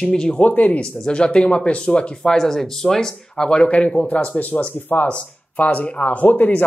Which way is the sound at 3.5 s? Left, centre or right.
Left.